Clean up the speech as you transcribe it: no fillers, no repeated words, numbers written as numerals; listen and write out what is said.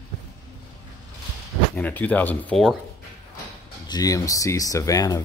And a 2004 GMC Savana